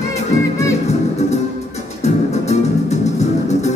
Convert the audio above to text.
(no speech)